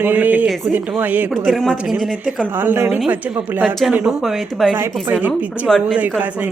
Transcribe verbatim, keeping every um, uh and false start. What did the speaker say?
ఎక్కువ తింటామో అయ్యే ఇప్పుడు తిరగమాత గింజలు అయితే కలుపుకుందామని పచ్చని పప్పు పచ్చని పప్పు అయితే బయటకు తీసాను. ఇప్పుడు వాటిని అయితే కలుపుకుందాం.